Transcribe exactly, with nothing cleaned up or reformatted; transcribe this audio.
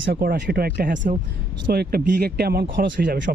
করা সেটাও একটা হ্যাসেল। তো একটা বিগ একটা অ্যামাউন্ট খরচ হয়ে যাবে সব।